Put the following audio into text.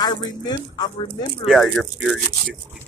I'm remembering. Yeah, you're.